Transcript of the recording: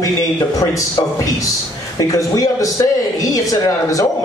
Be named the Prince of Peace. Because we understand, he had said it out of his own